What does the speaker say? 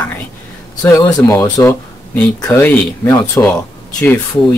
所以为什么我说你可以没有错去付？